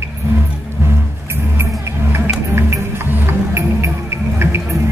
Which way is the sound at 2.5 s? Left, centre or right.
Right.